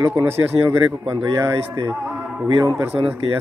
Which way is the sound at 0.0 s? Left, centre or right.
Right.